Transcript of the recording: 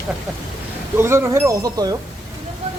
여기서는 회를 어디서 떠요?